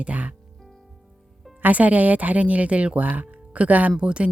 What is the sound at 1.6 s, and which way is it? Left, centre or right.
Speech, right.